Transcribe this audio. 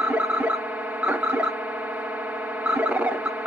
(no speech)